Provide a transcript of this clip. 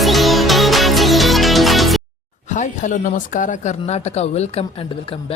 Hi, hello, ನಮಸ್ಕಾರ Karnataka, welcome and welcome back.